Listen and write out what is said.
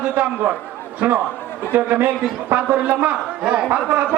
আমগর। শোনো, একটু একটা মেঘ পার করে নিলাম মা, পার করার পর।